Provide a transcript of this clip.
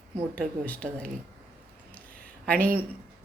मोठं गोष्ट झाली. आणि.